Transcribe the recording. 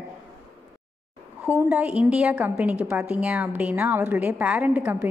Hyundai India கம்பெனிக்கு பார்த்தீங்க அப்படின்னா அவர்களுடைய பேரண்ட் கம்பெனி.